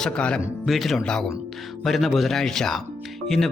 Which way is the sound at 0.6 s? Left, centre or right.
Centre.